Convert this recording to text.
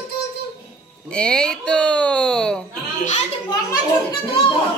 এই তো।